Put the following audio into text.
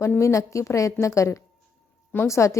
पण मी नक्की प्रयत्न करेल. मग स्वाती.